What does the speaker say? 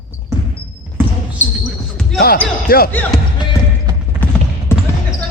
가! 뛰어!